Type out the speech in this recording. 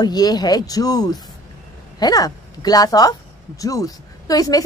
ये है जूस, है ना, glass of juice. तो इसमें से।